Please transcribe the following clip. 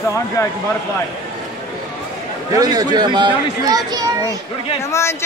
The arm drag to butterfly. Get in there, Jeremiah. Go, Jerry. Do it again. Come on,